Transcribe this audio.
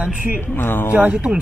区，这样一些动。